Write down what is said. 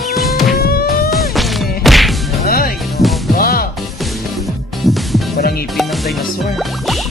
Ay, ginoo ba? Parang ngipin ng dinosaur.